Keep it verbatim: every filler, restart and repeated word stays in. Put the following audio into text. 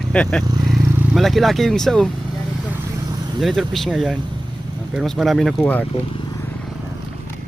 Malaki-laki yung isa oh. Janitor fish nga yan. Ah, pero mas marami nakuha ko.